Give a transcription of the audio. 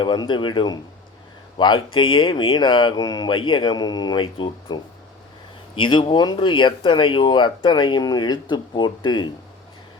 வந்துவிடும். வாழ்க்கையே வீணாகும், வையகமும் உனை தூற்றும். இதுபோன்று எத்தனையோ அத்தனையும் இழுத்து போட்டு.